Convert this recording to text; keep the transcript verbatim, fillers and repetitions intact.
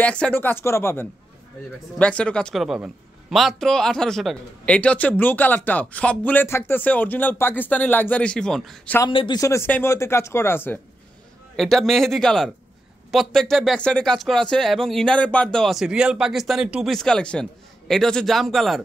Back সাইডও কাজ করা পাবেন, ব্যাক সাইডও কাজ করা পাবেন, মাত্র আঠারোশো টাকা। এটা হচ্ছে ব্লু কালারটা, সবগুলোই থাকতেছে original Pakistani luxury chiffon, সামনে পিছনে সেম ওয়েতে কাজ করা আছে। এটা মেহেদি কালার, প্রত্যেকটা ব্যাক সাইডে কাজ করা আছে এবং ইনারের পার্ট দেওয়া আছে, real Pakistani two piece collection. এটা হচ্ছে জাম কালার।